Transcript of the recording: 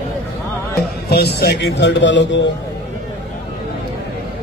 First, second, third वालों को।